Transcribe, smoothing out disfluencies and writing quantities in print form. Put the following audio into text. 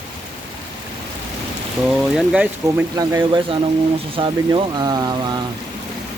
So yan guys, comment lang kayo guys anong masasabi nyo.